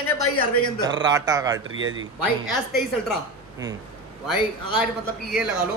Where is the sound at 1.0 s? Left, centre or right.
Centre.